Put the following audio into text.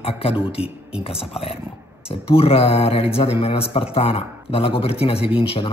accaduti in Casa Palermo. Seppur realizzata in maniera spartana, dalla copertina si evince da una